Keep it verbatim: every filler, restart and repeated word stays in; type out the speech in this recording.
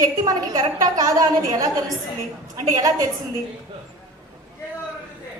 వ్యక్తి మనకి కరెక్టా కాదా అనేది ఎలా తెలుస్తుంది? అంటే ఎలా తెలిసింది?